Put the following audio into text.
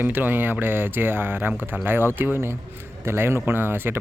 મિત્રો, અહીંયા આપણે જે આ રામકથા લાઈવ આવતી હોય ને તે લાઈવનું પણ સેટઅપ.